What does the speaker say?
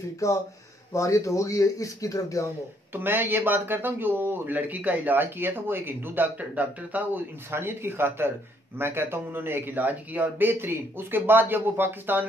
फिरका वारियत होगी है, इसकी तरफ ध्यान हो। तो मैं ये बात करता हूँ, जो लड़की का इलाज किया था वो एक हिंदू डॉक्टर था, वो इंसानियत की खातर मैं कहता हूँ उन्होंने एक इलाज किया और बेहतरीन। उसके बाद जब वो पाकिस्तान।